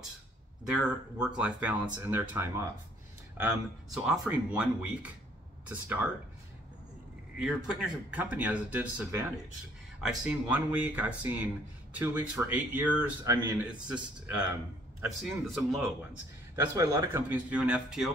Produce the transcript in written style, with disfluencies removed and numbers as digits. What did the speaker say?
Their work-life balance and their time off. So offering 1 week to start, you're putting your company at a disadvantage. I've seen 1 week, I've seen 2 weeks for 8 years. I mean, it's just, I've seen some low ones. That's why a lot of companies do an FTO.